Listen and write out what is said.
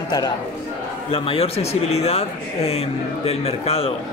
La mayor sensibilidad del mercado.